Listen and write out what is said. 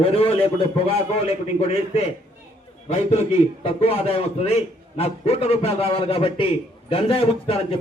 లేకుంటే పొగాకో లేకుంటే ఇంకోటి వేస్తే రైతులకి తక్కువ ఆదాయం వస్తుంది, నాకు కోట్ల రూపాయలు రావాలి కాబట్టి గంజాయి ఉంచుతారని చెప్పి.